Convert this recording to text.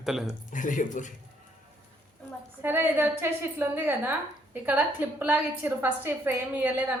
లేదు. సరే, ఇది వచ్చేసి ఇట్లా ఉంది కదా, ఇక్కడ క్లిప్ లాగా ఇచ్చారు. ఫస్ట్ ఈ ఫ్రేమ్ ఇవ్వలేదు.